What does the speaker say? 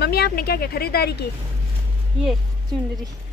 Mummy आपने क्या क्या खरीदारी की? ये चुनरी।